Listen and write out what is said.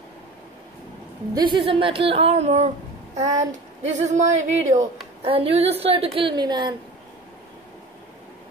This is a metal armor and this is my video, and you just try to kill me, man.